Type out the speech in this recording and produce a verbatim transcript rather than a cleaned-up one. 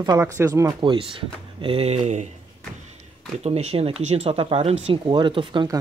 Vou falar com vocês uma coisa. É... Eu tô mexendo aqui, a gente só tá parando cinco horas, eu tô ficando cansado.